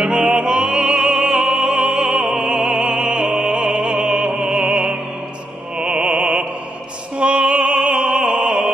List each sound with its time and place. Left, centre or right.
0.0 s opera: right